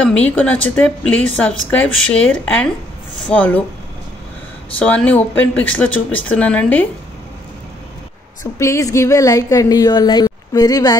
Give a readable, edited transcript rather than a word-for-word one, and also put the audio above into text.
మీకు నచ్చితే please subscribe, share and follow. So అన్నీ ఓపెన్ పిక్స్లో చూపిస్తున్నానండి. So please give a like అండి, your like very value.